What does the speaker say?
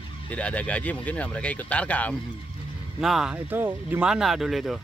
Tidak ada gaji, mungkin ya mereka ikut tarkam. Nah, itu di mana dulu itu?